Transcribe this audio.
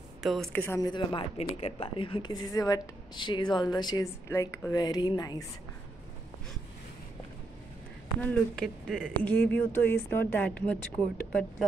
तो उसके सामने तो मैं बात भी नहीं कर पा रही हूँ किसी से, but she is like very nice. Now look at ये व्यू तो is not that much good, but.